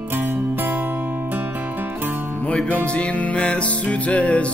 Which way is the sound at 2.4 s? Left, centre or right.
Left.